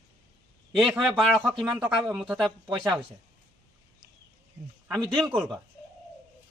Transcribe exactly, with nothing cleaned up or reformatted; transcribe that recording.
এইখনে বাৰশ কিমান টকা মুঠতে পইচা হৈছে, আমি দিম ক'ৰপৰা?